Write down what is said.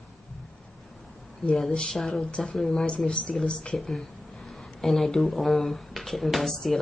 Yeah, this shadow definitely reminds me of Stila's Kitten. And I do own Kitten by Stila.